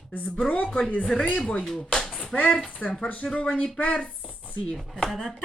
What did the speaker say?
З броколі, з рибою, з перцем, фаршировані перці. Та-та-та.